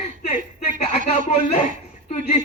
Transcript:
ते ते काका बोलले तुझी.